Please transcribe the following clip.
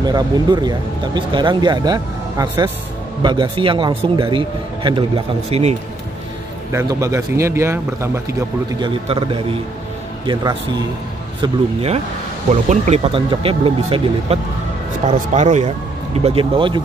Kamera mundur ya, tapi sekarang dia ada akses bagasi yang langsung dari handle belakang sini. Dan untuk bagasinya dia bertambah 33 liter dari generasi sebelumnya, walaupun pelipatan joknya belum bisa dilipat separuh-separuh ya. Di bagian bawah juga.